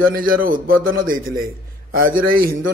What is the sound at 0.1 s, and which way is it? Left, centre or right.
A man's voice, right.